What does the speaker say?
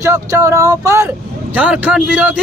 चौक चौराहों पर झारखंड विरोधी।